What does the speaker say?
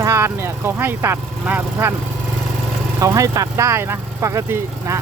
ทานเนี่ยเขาให้ตัดนะทุกท่าน เขาให้ตัดได้นะ ปกตินะ